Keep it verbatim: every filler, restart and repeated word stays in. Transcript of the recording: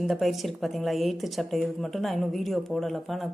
இந்த பயிற்சி இருக்குது பார்த்தீங்களா, எயித்து சாப்டர், இதுக்கு மட்டும் நான் இன்னும் வீடியோ போடலப்பா. நான்.